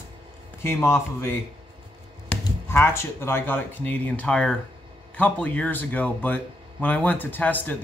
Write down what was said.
Came off of a hatchet that I got at Canadian Tire a couple years ago, but when I went to test it,